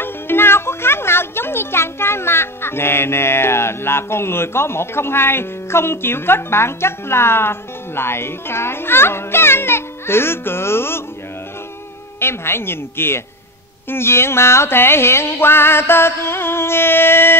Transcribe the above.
Nào có khác nào giống như chàng trai mà. Nè nè, là con người có một không hai, không chịu kết bạn chắc là lại cái rồi. Cái anh này. Tứ cửu. Dạ. Em hãy nhìn kìa, diện mạo thể hiện qua tất.